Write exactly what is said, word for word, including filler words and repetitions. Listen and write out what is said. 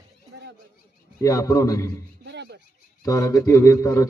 એ આપણો નહીં. બરાબર. તો આ અગત્ય વીર તારો.